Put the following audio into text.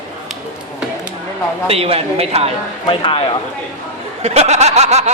ตีแวนไม่ทาย ไม่ทายเหรอ?